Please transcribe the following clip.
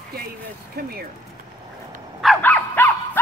Davis, come here.